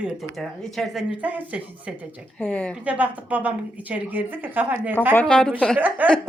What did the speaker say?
Dedi. İçeriden nerede hissedecek. He. Bir de baktık babam içeri girdi ki kafa ne Kafa kar olmuş. karı.